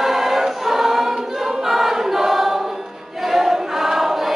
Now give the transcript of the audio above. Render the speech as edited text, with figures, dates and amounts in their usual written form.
心中煩惱，讓。